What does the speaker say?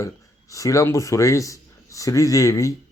Silambu Suresh, Sridevi.